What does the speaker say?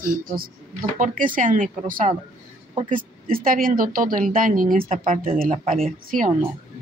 Entonces, ¿por qué se han necrosado? Porque está viendo todo el daño en esta parte de la pared, ¿sí o no?